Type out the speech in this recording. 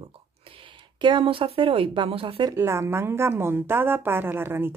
¿Qué vamos a hacer hoy? Vamos a hacer la manga montada para la ranita.